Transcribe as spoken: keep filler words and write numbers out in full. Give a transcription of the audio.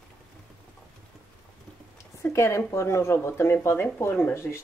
Se querem pôr no robô também podem pôr, mas isto